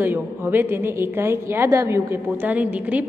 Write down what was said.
ગયો. હવે તેને એકાએક યાદ આવ્યું કે પોતાની દીકરી.